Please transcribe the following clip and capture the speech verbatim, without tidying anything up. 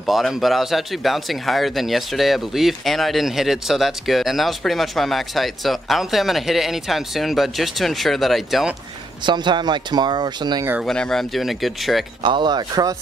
Bottom, but I was actually bouncing higher than yesterday, I believe, and I didn't hit it, so that's good. And that was pretty much my max height, so I don't think I'm gonna hit it anytime soon, but just to ensure that I don't, sometime like tomorrow or something, or whenever I'm doing a good trick, I'll uh, cross